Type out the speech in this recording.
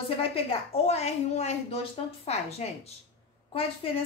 Você vai pegar ou a R1 ou a R2, tanto faz, gente. Qual é a diferença?